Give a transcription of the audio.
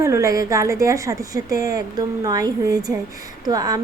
ভালো লাগে, গালে দেওয়ার সাথে সাথে একদম নয় হয়ে যায়। তো আমি।